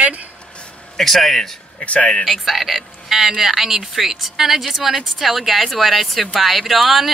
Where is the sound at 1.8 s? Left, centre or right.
Left.